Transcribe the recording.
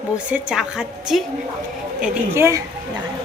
বসে চা খাচ্ছি। এদিকে দাঁড়াও।